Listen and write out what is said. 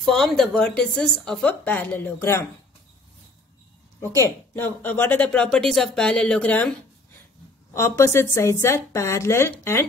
Form the vertices of a parallelogram. Okay, now what are the properties of parallelogram? Opposite sides are parallel and